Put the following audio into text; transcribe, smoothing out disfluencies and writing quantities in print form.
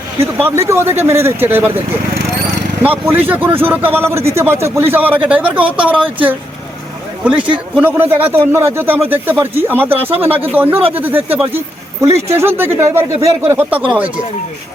কিন্তু পাবলিকে ওদেরকে মেরে দিচ্ছে ড্রাইভারদেরকে। না পুলিশে কোনো সুরক্ষা ভালো করে দিতে পারছে, পুলিশ আবার আগে ড্রাইভারকে হত্যা করা হচ্ছে। পুলিশ কোনো কোনো জায়গাতে অন্য রাজ্যতে আমরা দেখতে পারছি, আমাদের আসামে না কিন্তু অন্য রাজ্যতে দেখতে পারছি, পুলিশ স্টেশন থেকে ড্রাইভারকে বের করে হত্যা করা হয়েছে।